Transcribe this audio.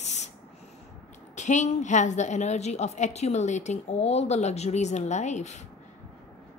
King has the energy of accumulating all the luxuries in life.